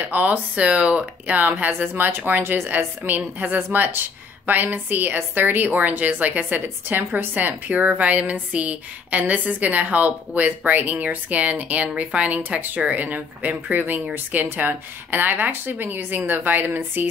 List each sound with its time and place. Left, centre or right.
0.0 s speech: right
1.4 s a woman's voice: right